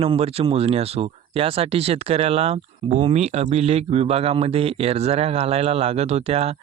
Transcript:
नंबरची मोजणी असो, यासाठी शेतकऱ्याला भूमी अभिलेख विभागामध्ये एरजऱ्या घालायला लागत होत्या.